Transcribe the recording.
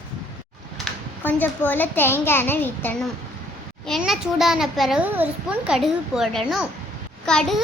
கொஞ்சம் போல் தேங்காய் எண்ணெய் ஊற்றணும். எண்ணெய் சூடான பிறகு ஒரு ஸ்பூன் கடுகு போடணும். கடுகு.